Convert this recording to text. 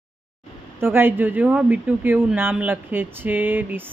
તો ગાઈસ, જોજો હો, બીટુ કેવું નામ લખે છે.